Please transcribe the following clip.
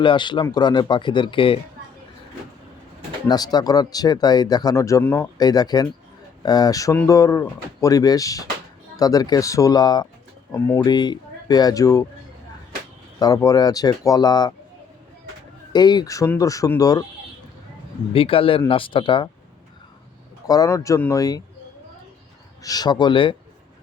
চলে আসলাম কোরআনের পাখিদেরকে নাস্তা করাচ্ছে, তাই দেখানোর জন্য। এই দেখেন সুন্দর পরিবেশ, তাদেরকে ছোলা, মুড়ি, পেঁয়াজু, তারপরে আছে কলা, এই সুন্দর সুন্দর বিকালের নাস্তাটা করানোর জন্যই সকলে।